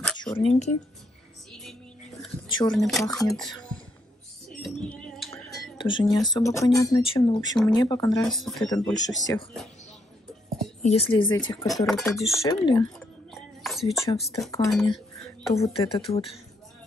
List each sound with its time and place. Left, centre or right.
0.4 s speech: centre
2.2 s whispering: centre
2.7 s speech: centre
4.5 s a sound: centre
6.5 s speech: centre
8.6 s speech: centre
10.8 s speech: centre
11.6 s speech: centre
12.4 s speech: centre
13.3 s a sound: centre
14.3 s speech: centre
15.5 s speech: centre